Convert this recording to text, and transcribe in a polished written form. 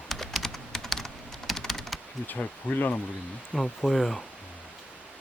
이게 잘 보일라나 모르겠네. 어, 보여요.